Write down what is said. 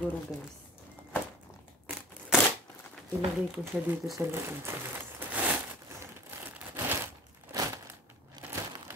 Siguro guys. Ilagay ko siya dito sa loob guys.